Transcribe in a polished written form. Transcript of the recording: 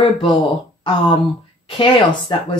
Terrible chaos that was.